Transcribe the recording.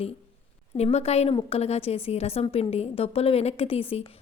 నిమ్మకాయను ముక్కలుగా చేసి రసం పిండి దొప్పలు వెనక్కి తీసి.